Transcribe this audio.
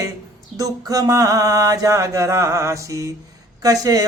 दुःख माझ्या घराशी कसे.